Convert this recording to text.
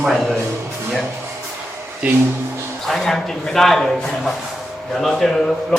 ใหม่เลยอย่างเงี้ย จริง ใช้งานจริงไม่ได้เลยใช่ไหมครับ เดี๋ยวเราเจอ